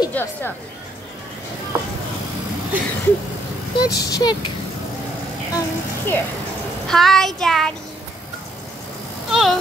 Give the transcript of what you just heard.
Just up. Let's check here. Hi, Daddy. Oh.